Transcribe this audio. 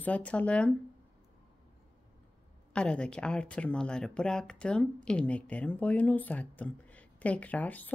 Uzatalım. Aradaki artırmaları bıraktım. İlmeklerin boyunu uzattım. Tekrar.